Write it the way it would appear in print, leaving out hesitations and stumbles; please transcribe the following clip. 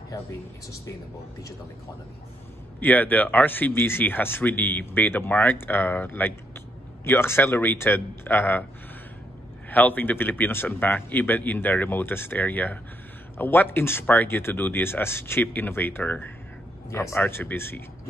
Having a sustainable digital economy. Yeah, the RCBC has really made a mark. Like you accelerated helping the Filipinos unbank even in the remotest area. What inspired you to do this as chief innovator of RCBC?